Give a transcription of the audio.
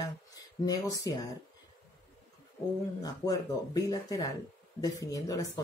Negociar un acuerdo bilateral definiendo las